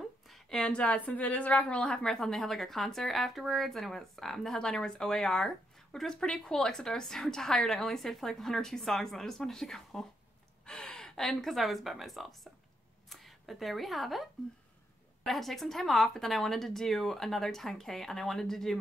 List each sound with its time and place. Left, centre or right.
0.3 s a sound: centre
0.7 s a woman's voice: left
2.1 s a woman's voice: centre
10.6 s speech: centre
15.2 s a woman's voice: centre